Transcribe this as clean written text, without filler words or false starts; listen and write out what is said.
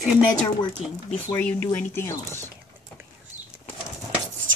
Your meds are working before you do anything else.